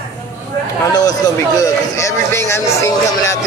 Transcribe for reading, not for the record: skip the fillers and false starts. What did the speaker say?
I know it's gonna be good because everything I've seen coming out.